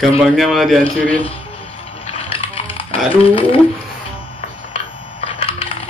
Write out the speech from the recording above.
Gampangnya malah dihancurin. Aduh.